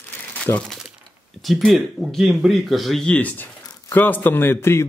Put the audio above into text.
Так, теперь у GameBrick же есть кастомные 3D.